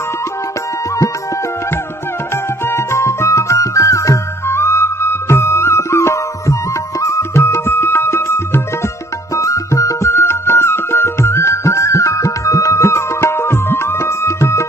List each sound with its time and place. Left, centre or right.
2.7 s music: left
9.3 s music: left